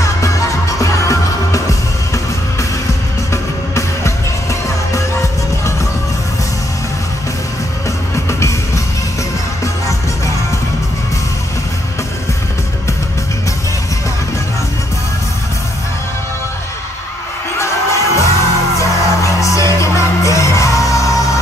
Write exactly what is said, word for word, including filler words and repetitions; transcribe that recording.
미치게 만들어.